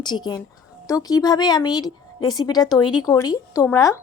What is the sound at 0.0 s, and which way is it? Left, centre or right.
A woman's voice, centre.